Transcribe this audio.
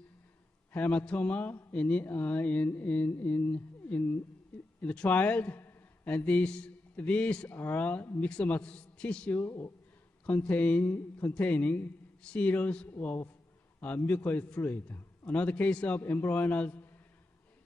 Hematoma in the child, and these are myxomatous tissue containing serous of mucoid fluid. Another case of embryonal.